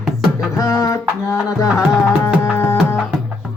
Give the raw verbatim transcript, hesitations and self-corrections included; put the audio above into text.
యథా జ్ఞానతః.